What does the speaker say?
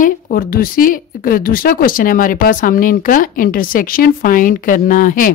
और दूसरा क्वेश्चन है हमारे पास, हमने इनका इंटरसेक्शन फाइंड करना है।